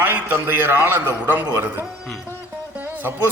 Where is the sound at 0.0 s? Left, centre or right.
Right.